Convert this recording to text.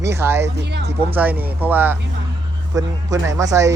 มีขายที่ผมใส่นี่ เพราะว่าเพิ่นให้มาใส่